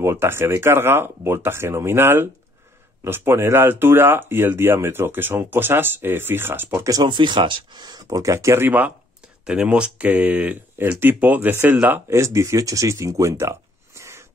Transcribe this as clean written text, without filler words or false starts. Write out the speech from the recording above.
Voltaje de carga, voltaje nominal, nos pone la altura y el diámetro, que son cosas fijas. ¿Por qué son fijas? Porque aquí arriba tenemos que el tipo de celda es 18650.